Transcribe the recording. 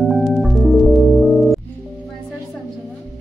Myself Sanjana.